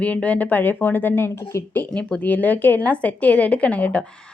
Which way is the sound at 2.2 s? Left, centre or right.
Left.